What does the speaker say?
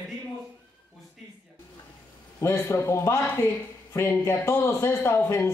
Pedimos justicia. Nuestro combate frente a toda esta ofensiva.